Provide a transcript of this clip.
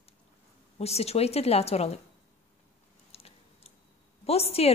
Which situated laterally. Posterior.